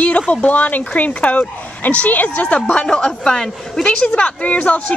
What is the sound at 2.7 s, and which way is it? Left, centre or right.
Speech, centre.